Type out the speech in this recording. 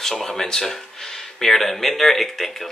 Sommige mensen meer en minder. Ik denk dat